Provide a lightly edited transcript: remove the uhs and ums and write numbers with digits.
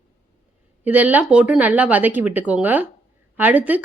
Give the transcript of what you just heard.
இதெல்லாம் போட்டு நல்லா வதக்கி விட்டுக்கோங்க. அடுத்து